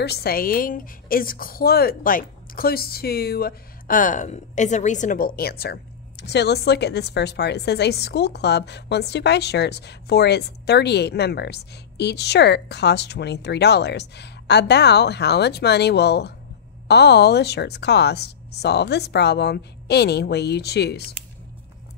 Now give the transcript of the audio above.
Saying is close to is a reasonable answer. So let's look at this first part. It says a school club wants to buy shirts for its 38 members. Each shirt costs $23. About how much money will all the shirts cost? Solve this problem any way you choose.